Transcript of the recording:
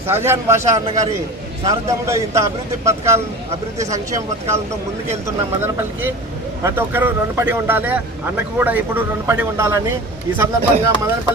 షాజహాన్ బాషా అన్నగారి సారథ్యంలో ఇంత అభివృద్ధి పథకాలు, అభివృద్ధి సంక్షేమ పథకాలతో ముందుకెళ్తున్న మదనపల్లికి ప్రతి ఒక్కరూ రుణపడి ఉండాలి. అన్నకు కూడా ఇప్పుడు రుణపడి ఉండాలని ఈ సందర్భంగా మదనపల్లి.